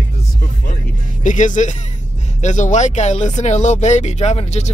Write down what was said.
This is so funny. Because there's a white guy listening to a little baby driving a